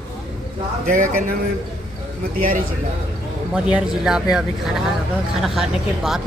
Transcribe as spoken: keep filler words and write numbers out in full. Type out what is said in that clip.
जगह का नाम है मोतिहारी जिला। मोतिहारी जिला पे अभी खाना खाना खाना खाने के बाद।